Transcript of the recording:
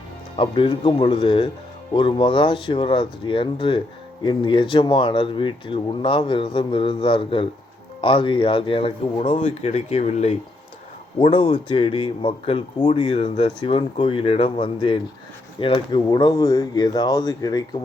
அப்படி இருக்கும் பொழுது ஒரு மகா சிவராத்திரி அன்று என் எஜமானர் வீட்டில் உண்ணாவிரதம் இருந்தார்கள். ஆகையால் எனக்கு உணவு கிடைக்கவில்லை. உணவு தேடி மக்கள் கூடியிருந்த சிவன் கோயிலிடம் வந்தேன். எனக்கு உணவு ஏதாவது கிடைக்குமா?